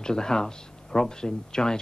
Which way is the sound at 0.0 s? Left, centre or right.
Left.